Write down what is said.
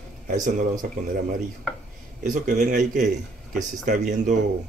A esa no le vamos a poner amarillo. Eso que ven ahí que se está viendo.